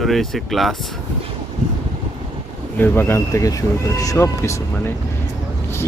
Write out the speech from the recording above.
রয়েছে গ্লাস, ফুলের বাগান থেকে শুরু করে সব কিছু, মানে।